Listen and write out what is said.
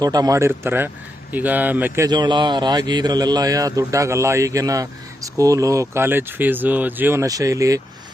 ತೋಟ ಮಾಡಿರ್ತಾರೆ. ಈಗ ಮೆಕ್ಕೆಜೋಳ, ರಾಗಿ ಇದರಲ್ಲೆಲ್ಲ ದುಡ್ಡಾಗಲ್ಲ. ಈಗಿನ school, college fees, ಜೀವನ ಶೈಲಿ.